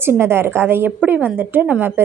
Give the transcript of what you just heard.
சின்னதாக இருக்குது. அதை எப்படி வந்துட்டு நம்ம